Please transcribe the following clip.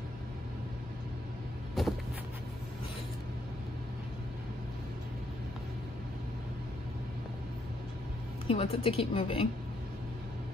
He wants it to keep moving.